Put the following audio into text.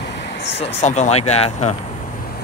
Something like that. Huh.